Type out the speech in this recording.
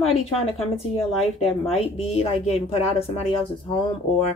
Somebody trying to come into your life that might be like getting put out of somebody else's home, or